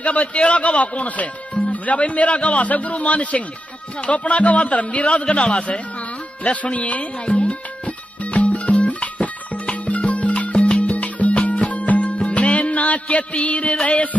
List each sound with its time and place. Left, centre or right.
0.0 s a man's voice: left
6.4 s music: left
13.8 s a man's voice: left